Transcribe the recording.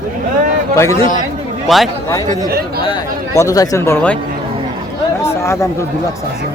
কয় কেজি? কয়? কত চাইছেন বড় ভাই? চা দাম তো 2 লাখ।